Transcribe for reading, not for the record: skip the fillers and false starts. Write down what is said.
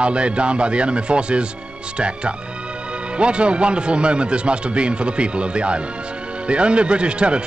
Laid down by the enemy forces stacked up. What a wonderful moment this must have been for the people of the islands. The only British territory.